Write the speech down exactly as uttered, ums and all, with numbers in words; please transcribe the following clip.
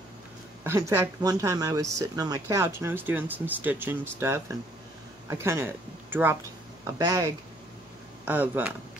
In fact, one time I was sitting on my couch and I was doing some stitching stuff, and I kind of dropped a bag of uh,